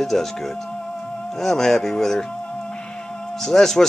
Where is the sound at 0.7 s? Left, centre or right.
Left.